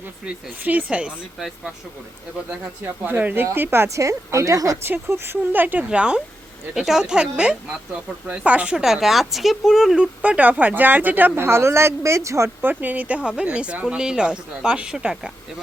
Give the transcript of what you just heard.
Free size. Free size. Only price 500 করে। এবার দেখাচ্ছি আপু আরেকটা। দেখতেই পাচ্ছেন, এটা হচ্ছে খুব সুন্দর একটা গ্রাউন্ড, এটাও থাকবে মাত্র অফার প্রাইস 500 টাকা। আজকে পুরো লুটপাট অফার, যার যেটা ভালো লাগবে ঝটপট নিয়ে নিতে হবে, মিস করলেই লস। 500 টাকা।